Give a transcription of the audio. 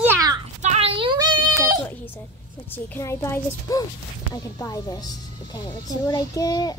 Yeah, finally! That's what he said. Let's see, can I buy this? I could buy this. Okay, let's see what I get.